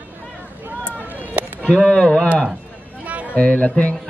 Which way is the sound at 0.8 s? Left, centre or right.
Right.